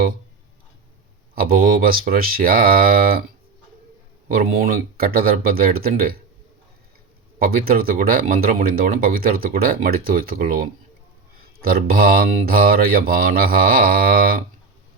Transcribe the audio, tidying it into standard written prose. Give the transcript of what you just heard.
அபோபஸ்பிரஷ்யா. ஒரு 3 கட்ட தர்ப்பத்தை எடுத்துட்டு பவித்திரத்தை கூட மந்திரம் முடிந்தவுடன் பவித்திரத்தை கூட மடித்து வைத்துக்கொள்வோம். தர்பாந்தாரயமானஹா.